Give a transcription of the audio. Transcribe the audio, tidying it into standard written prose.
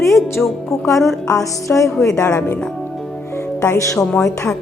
যোগ্য কারোর আশ্রয় হয়ে দাঁড়াবে না। তাই সময় থাকতে।